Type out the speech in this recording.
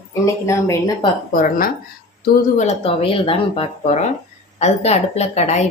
இன்றைக்கி நாம் என்ன பார்க்க போகிறோம்னா தூதுவளை துவையல் தாங்க பார்க்க போகிறோம். அதுக்கு அடுப்பில் கடாய்.